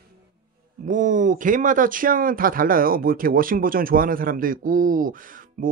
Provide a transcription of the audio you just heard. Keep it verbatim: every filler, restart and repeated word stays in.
뭐 개인마다 취향은 다 달라요. 뭐 이렇게 워싱 버전 좋아하는 사람도 있고, 뭐.